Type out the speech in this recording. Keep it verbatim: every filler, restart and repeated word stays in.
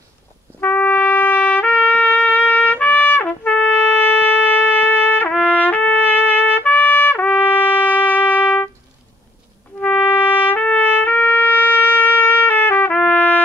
(no speech)